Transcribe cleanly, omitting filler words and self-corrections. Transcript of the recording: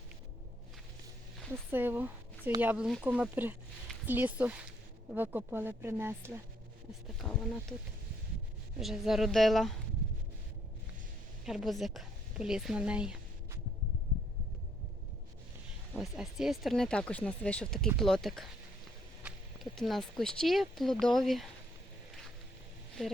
Красиво. Цю яблуньку ми з лісу викопали, принесли. Ось така вона тут вже зародила. Гарбузик поліз на неї. Ось, а з цієї сторони також у нас вийшов такий плотик. Тут у нас кущі плодові.